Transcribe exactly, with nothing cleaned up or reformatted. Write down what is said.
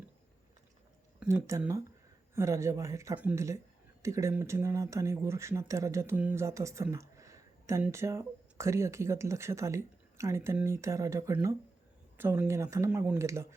त्यांना राज्याबाहेर टाकून दिले. तिकडे मच्छिंद्रनाथ आणि गोरक्षनाथ त्या राज्यातून जात असताना त्यांच्या खरी हकीकत लक्षात आली आणि त्यांनी त्या राजाकडनं चौरंगीनाथांना मागून घेतलं.